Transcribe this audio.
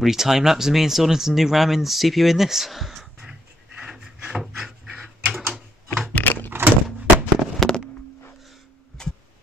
Time-lapse of me installing some new RAM and CPU in this.